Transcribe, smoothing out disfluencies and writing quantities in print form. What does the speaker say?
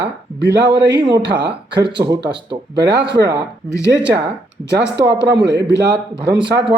बिलावरही मोठा खर्च होत असतो. बऱ्याच वेळा विजेच्या जास्त वापरामुळे बिलात भरमसाठ.